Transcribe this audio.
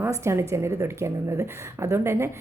ലാസ്റ്റാണ് ജനൽ തുടയ്ക്കാൻ നിന്നത്. അതുകൊണ്ട് തന്നെ.